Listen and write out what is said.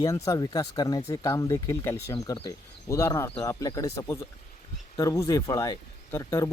बियांचा विकास करण्याचे काम देखील कॅल्शियम करते. उदाहरणार्थ आपल्याकडे सपोज टरबूज हे फळ आहे, तर टरबूज.